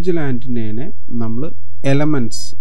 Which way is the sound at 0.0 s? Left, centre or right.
Right.